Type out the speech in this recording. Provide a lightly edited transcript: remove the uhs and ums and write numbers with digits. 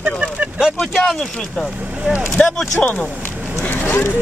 Дай потягну щось там. Де бочонок?